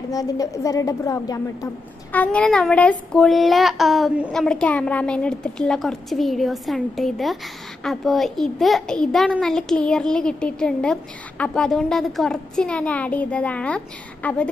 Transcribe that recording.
അതിന്റെ ഇവരുടെ പ്രോഗ്രാം കേട്ടോ. അങ്ങനെ നമ്മുടെ സ്കൂളിൽ നമ്മുടെ ക്യാമറാമാൻ എടുത്തിട്ടുള്ള കുറച്ച് വീഡിയോസാണ് കേട്ടോ ഇത്. അപ്പോൾ ഇതാണ് നല്ല ക്ലിയറിൽ കിട്ടിയിട്ടുണ്ട്. അപ്പോൾ അതുകൊണ്ട് അത് കുറച്ച് ഞാൻ ആഡ് ചെയ്തതാണ്. അപ്പോൾ ഇത്.